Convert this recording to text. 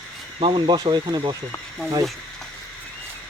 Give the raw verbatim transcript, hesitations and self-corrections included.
মামুন বসো, এখানে বসো। ভাই। মামুন বসো।